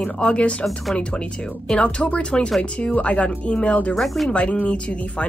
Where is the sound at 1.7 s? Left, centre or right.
Left.